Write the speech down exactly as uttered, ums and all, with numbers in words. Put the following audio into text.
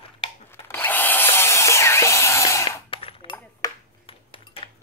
Espérese.